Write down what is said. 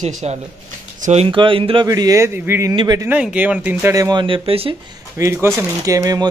విశేషాలు. సో ఇంకా ఇందులో వీడు ఇన్ని పెట్టినా ఇంకేమైనా తింటాడేమో అని చెప్పేసి వీడి కోసం ఇంకేమేమో.